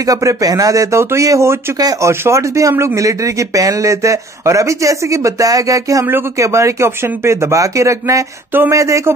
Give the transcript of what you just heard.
कपड़े पहना देता हूँ। तो ये हो चुका है और शॉर्ट्स भी हम लोग मिलिट्री की पहन लेते हैं। और अभी जैसे कि बताया गया कि हम लोग को कैमरे के ऑप्शन पे दबा के रखना है, तो मैं देखो।